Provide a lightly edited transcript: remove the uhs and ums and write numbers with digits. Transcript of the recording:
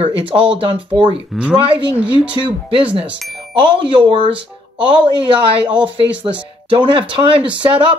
It's all done for you. Thriving YouTube business. All yours, all AI, all faceless. Don't have time to set up.